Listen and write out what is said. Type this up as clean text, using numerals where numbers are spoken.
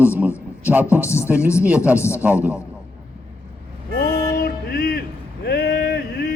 Mı? Çarpık sisteminiz mi yetersiz kaldı? Torpil değil.